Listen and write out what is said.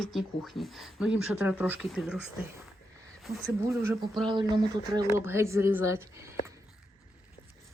Літній кухні. Ну, їм ще треба трошки підрости. Ну, цибулю вже по-правильному тут треба було б геть зрізати.